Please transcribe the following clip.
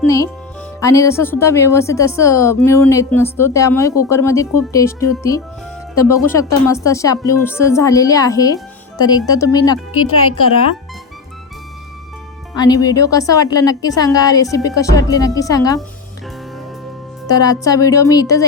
नाही आणि रसासुद्धा व्यवस्थित असं मिळून येत नसतो, त्यामुळे कुकरमध्ये खूप टेस्टी होती. तर बघू शकता, मस्त असे आपले उसळ झालेले आहे. तर एकदा तुम्ही नक्की ट्राय करा आणि व्हिडिओ कसा वाटला नक्की सांगा, रेसिपी कशी वाटली नक्की सांगा. तर आजचा व्हिडिओ मी इथंच.